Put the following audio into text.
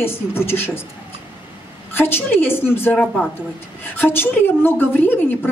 Я с ним путешествовать? Хочу ли я с ним зарабатывать? Хочу ли я много времени